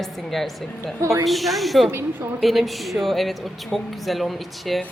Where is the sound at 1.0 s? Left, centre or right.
Right.